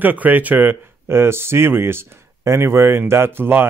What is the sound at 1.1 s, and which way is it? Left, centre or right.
Speech, right.